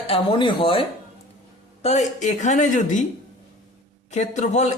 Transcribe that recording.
এমনই হয়, তাহলে এখানে যদি ক্ষেত্রফল